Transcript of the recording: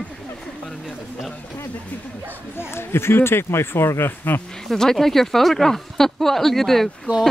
If you take my photograph, no. If I take your photograph, what will you do?